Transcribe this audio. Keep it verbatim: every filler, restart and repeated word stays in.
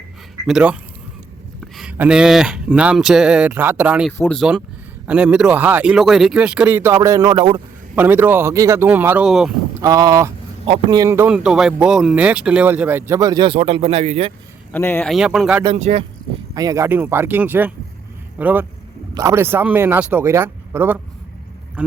મિત્રો. અને નામ છે રાત રાણી ફૂડ ઝોન. અને મિત્રો, હા, એ લોકોએ રિક્વેસ્ટ કરી તો આપણે નો ડાઉટ, પણ મિત્રો, હકીકત હું મારો ઓપિનિયન દઉં ને તો ભાઈ, બહુ નેક્સ્ટ લેવલ છે ભાઈ. જબરજસ્ત હોટલ બનાવી છે. અને અહીંયા પણ ગાર્ડન છે, અહીંયા ગાડીનું પાર્કિંગ છે, બરાબર. તો આપણે સામે નાસ્તો કર્યા, બરાબર.